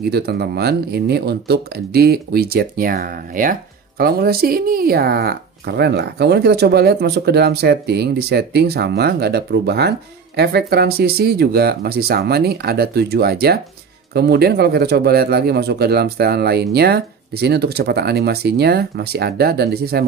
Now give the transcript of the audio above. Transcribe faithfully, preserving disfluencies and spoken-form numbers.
Gitu teman-teman, ini untuk di widgetnya ya. Kalau menurut saya sih ini ya keren lah. Kemudian kita coba lihat masuk ke dalam setting. Di setting sama, nggak ada perubahan. Efek transisi juga masih sama nih, ada tujuh aja. Kemudian kalau kita coba lihat lagi masuk ke dalam setelan lainnya, di sini untuk kecepatan animasinya masih ada, dan di sini saya